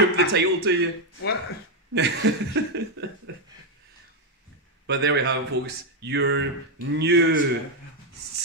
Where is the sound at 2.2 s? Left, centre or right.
Right.